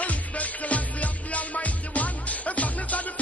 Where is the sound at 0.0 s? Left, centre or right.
Left.